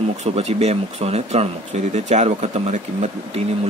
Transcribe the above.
મૂકશો, પછી બે મૂકશો અને ત્રણ મૂકશો. એ રીતે ચાર વખત તમારે કિંમત ટીની.